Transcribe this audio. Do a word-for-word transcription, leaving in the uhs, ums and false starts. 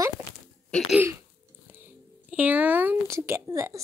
In and get this.